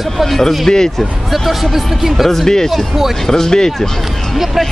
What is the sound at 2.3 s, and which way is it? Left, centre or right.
Speech, centre.